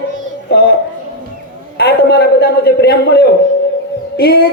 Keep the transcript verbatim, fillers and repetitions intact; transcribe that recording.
અ, આ તમારા બધાનો જે પ્રેમ મળ્યો એ.